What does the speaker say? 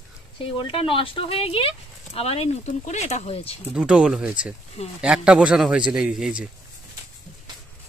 সেই ওলটা নষ্ট হয়ে গিয়ে আবার এই নতুন করে এটা হয়েছে। দুটো ওল হয়েছে, একটা বসানো হয়েছিল এই যে।